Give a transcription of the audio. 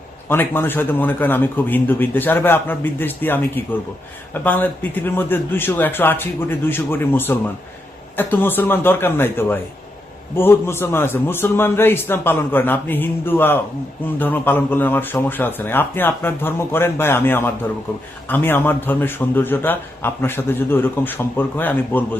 অনেক মানুষ হয়তো মনে করেন আমি খুব হিন্দু বিদ্বেষ। আরে ভাই, আপনার বিদ্বেষ দিয়ে আমি কি করব? বাংলা পৃথিবীর মধ্যে 200, 180 কোটি, 200 কোটি মুসলমান, এত মুসলমান দরকার নাই তো ভাই, বহুত মুসলমান আছে, মুসলমানরাই ইসলাম পালন করেন। আপনি হিন্দু কোন ধর্ম পালন করলেন আমার সমস্যা আছে না। আপনি আপনার ধর্ম করেন ভাই, আমি আমার ধর্ম করব। আমি আমার ধর্মের সৌন্দর্যটা আপনার সাথে যদি ওইরকম সম্পর্ক হয় আমি বলবো।